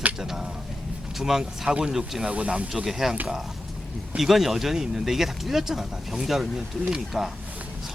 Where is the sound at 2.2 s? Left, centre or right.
Centre.